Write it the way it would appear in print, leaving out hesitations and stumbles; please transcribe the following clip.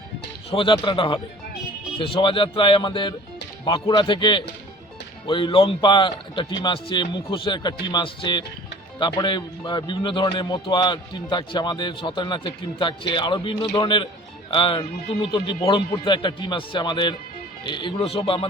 শোভাযাত্রাটা হবে, সে শোভাযাত্রায় আমাদের বাঁকুড়া থেকে ওই লংপা একটা টিম আসছে, মুখোশের একটা টিম আসছে, তারপরে বিভিন্ন ধরনের মতুয়া টিম থাকছে, আমাদের সাঁওতালি নাচের টিম থাকছে, আরও বিভিন্ন ধরনের নতুন নতুন টিম, বহরমপুর থেকে একটা টিম আসছে আমাদের। এগুলো সব আমাদের।